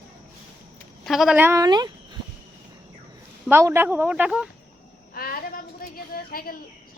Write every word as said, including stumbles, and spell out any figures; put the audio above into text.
থাকো তাহলে, হ্যাঁ মামনি। বাবু ডাকো, বাবু ডাকো। আরে বাবু কোথায় গিয়েছে? সাইকেল।